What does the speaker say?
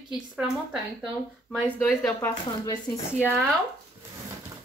Kits para montar. Então, mais dois Del Parfum do Essencial.